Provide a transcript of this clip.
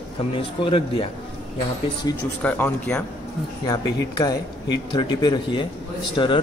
हमने इसको रख दिया। यहाँ पे स्विच उसका ऑन किया, यहाँ पे हीट का है, हीट 30 पे रखी है, स्टरर।